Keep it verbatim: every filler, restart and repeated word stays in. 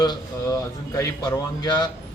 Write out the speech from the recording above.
अ, अजून काही परवानग्या.